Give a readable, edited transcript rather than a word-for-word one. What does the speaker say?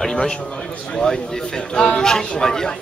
À l'image. Ouais, une défaite logique, on va dire.